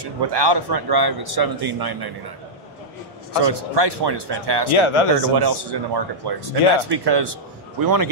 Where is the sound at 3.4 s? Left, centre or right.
Right.